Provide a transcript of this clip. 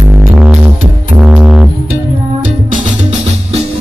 (no speech)